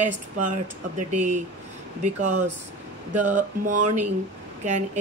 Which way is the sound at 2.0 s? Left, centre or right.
Right.